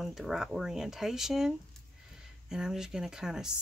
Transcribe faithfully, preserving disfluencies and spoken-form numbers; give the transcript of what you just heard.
The right orientation, and I'm just gonna kind of